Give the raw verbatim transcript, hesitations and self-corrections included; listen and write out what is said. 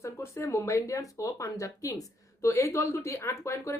করছে মুম্বাই ইন্ডিয়ান্স ও পাঞ্জাব কিংস। তো এই দল দুটি আট পয়েন্ট করে।